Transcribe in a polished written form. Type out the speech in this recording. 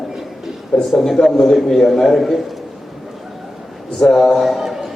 Представникам Великої Америки за.